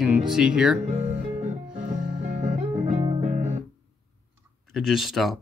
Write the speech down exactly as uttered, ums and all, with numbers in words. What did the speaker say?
You can see here, it just stopped.